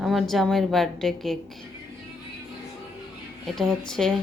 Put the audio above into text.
আমার জামাইয়ের birthday cake. এটা হচ্ছে।